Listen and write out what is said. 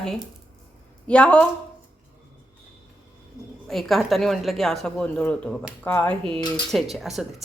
आहे. या हो. एका हाताने म्हटलं की असा गोंधळ होतो बघा. काय हे, छे छे, असं दे.